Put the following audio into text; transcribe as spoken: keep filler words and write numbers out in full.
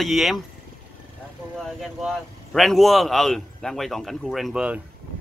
Gì em? À, khu uh, Grand World. Grand World, ừ, đang quay toàn cảnh khu Grand World.